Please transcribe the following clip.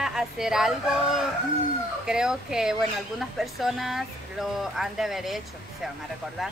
Hacer algo, creo que, bueno, algunas personas lo han de haber hecho, se van a recordar.